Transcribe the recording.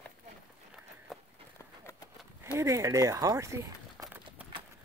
Hey there, little horsey.